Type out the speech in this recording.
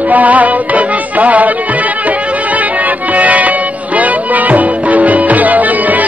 د وصال.